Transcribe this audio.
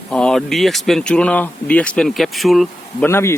ડીએક્સપેન ચૂર્ણ, ડીએક્સપેન capsule બનાવીએ.